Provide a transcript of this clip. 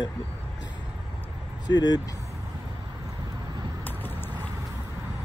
See you, dude.